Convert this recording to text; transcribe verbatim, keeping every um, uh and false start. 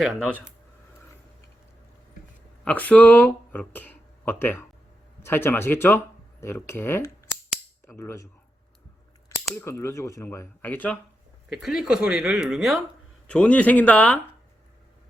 안 나오죠. 악수 이렇게. 어때요? 차이점 아시겠죠? 네, 이렇게 딱 눌러주고 clicker 눌러주고 주는 거예요. 알겠죠? 그 clicker 소리를 누르면 좋은 일이 생긴다.